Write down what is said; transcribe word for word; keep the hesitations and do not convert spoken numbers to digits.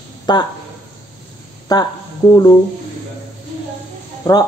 Ta, ta'kulu. Ro.